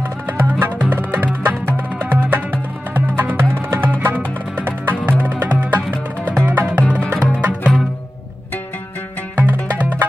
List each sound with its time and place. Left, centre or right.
0.3 s music: right
9.4 s music: right